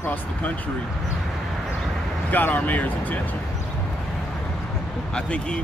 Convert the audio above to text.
Across the country got our mayor's attention. I think he